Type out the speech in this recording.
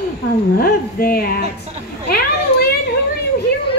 I love that. Adeline, who are you here